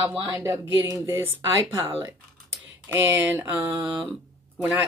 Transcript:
I wind up getting this eye palette. And when I